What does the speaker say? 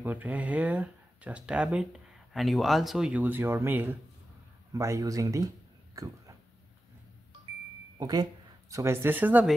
Go to here, just tap it, and you also use your mail by using the Google. Okay, so guys, this is the way.